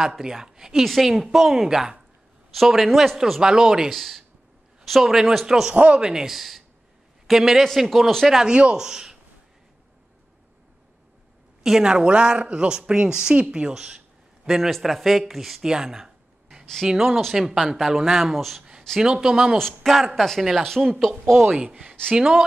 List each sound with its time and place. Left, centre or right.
0.2 s speech: centre
3.9 s speech: centre
8.5 s speech: centre
11.6 s speech: centre
15.7 s a sound: centre
16.8 s speech: centre
18.9 s speech: centre
19.5 s speech: centre
22.1 s speech: centre